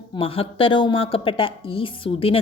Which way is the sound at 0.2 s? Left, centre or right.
Left.